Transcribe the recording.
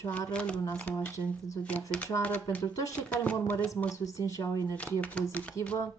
Fecioară, luna sau ascendent în zodia Fecioară, pentru toți cei care mă urmăresc, mă susțin și au o energie pozitivă.